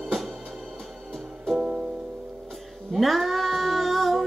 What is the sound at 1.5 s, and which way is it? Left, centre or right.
Music, right.